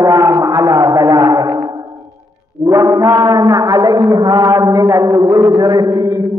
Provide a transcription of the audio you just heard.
على بلائه، وكان عليها من الوزر في.